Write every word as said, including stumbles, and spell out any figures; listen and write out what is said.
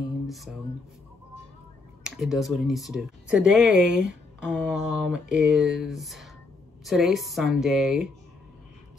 So it does what it needs to do. Today um is today's Sunday.